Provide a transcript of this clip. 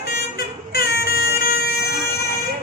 (no speech)